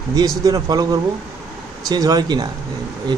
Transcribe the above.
দিয়ে শুধু এটা ফলো করবো চেঞ্জ হয় কি না।